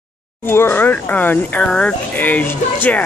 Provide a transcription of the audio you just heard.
What on earth is that?